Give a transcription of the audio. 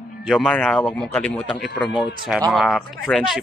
Jomar ha, huwag mong kalimutang i-promote sa mga friendship.